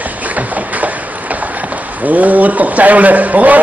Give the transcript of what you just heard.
โอ้ตกใจหมดเลยผมก็